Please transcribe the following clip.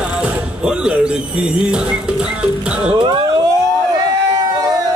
ओ लड़की।